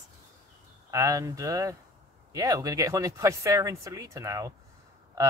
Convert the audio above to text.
And yeah, we're going to get hunted by Sarah and Solita now.